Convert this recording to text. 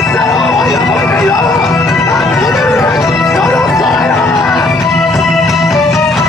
思いを込めてよ。